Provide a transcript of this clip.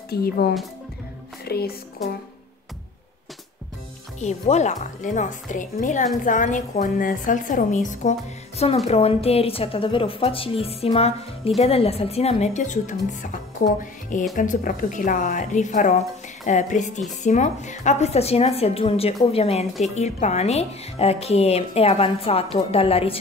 Fresco. E voilà, le nostre melanzane con salsa romesco sono pronte, ricetta davvero facilissima. L'idea della salsina a me è piaciuta un sacco e penso proprio che la rifarò prestissimo. A questa cena si aggiunge ovviamente il pane che è avanzato dalla ricetta.